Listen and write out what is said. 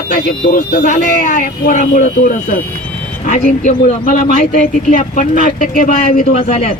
आता दुरुस्त झालंय या पोरामुळं, थोडस अजिंक्यमुळं. मला माहित आहे तिथल्या 50% बाया विधवा झाल्यात.